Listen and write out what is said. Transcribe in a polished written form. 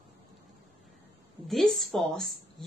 This force